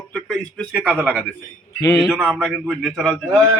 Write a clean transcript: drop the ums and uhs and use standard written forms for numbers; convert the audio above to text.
প্রত্যেকটা স্পেসকে কাজে লাগাতে চাই। এই জন্য আমরা কিন্তু ওই ন্যাচারাল যে জিনিসটা।